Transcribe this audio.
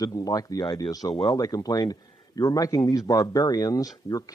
Didn't like the idea so well. They complained, "You're making these barbarians your